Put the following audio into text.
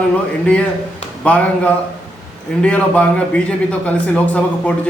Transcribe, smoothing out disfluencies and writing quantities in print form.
ఎన్డీఏలో భాగంగా బీజేపీతో కలిసి లోక్సభకు పోటీ.